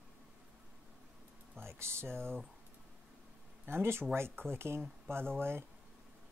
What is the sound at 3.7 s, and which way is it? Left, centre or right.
Speech, right.